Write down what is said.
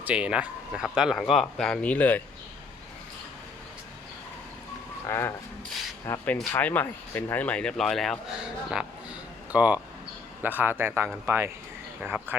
J นะครับ ด้านหลังก็แบบนี้เลย นะครับเป็นท้ายใหม่ เป็นท้ายใหม่เรียบร้อยแล้วนะครับ ก็ ราคาแตกต่างกันไปนะครับ